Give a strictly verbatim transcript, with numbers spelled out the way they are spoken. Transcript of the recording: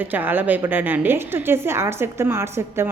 చాలా భయపడ్డానండి. నెక్స్ట్ వచ్చేసి arts ఎక్కుతాం, arts ఎక్కుతాం.